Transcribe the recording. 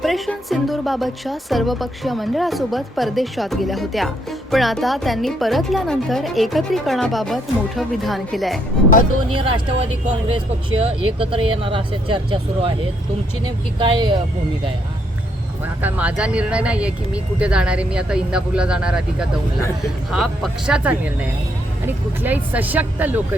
Operation सिंदूरबाबतच्या सर्वपक्षीय मंडळासोबत परदेशात गेल्या होत्या, पण आता त्यांनी परतल्यानंतर एकत्रीकरणाबाबत मोठं विधान केलंय. दोन्ही राष्ट्रवादी काँग्रेस पक्ष एकत्र येणार अशा चर्चा सुरू आहेत. तुमची नेमकी काय भूमिका आहे? आता माझा निर्णय नाही आहे की मी कुठे जाणार आहे, मी आता इंदापूरला जाणार आधी का दौंडला. हा पक्षाचा निर्णय आहे आणि कुठल्याही सशक्त लोक.